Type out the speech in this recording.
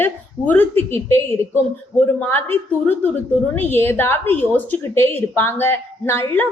உறுத்திக்கிட்டே இருக்கும். ஒரு மாதிரி துரு துரு துருன்னு ஏதாவது யோசிச்சுக்கிட்டே இருப்பாங்க. நல்ல.